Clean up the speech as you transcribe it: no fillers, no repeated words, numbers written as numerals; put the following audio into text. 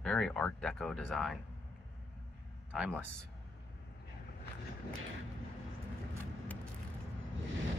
Very Art Deco design. Timeless.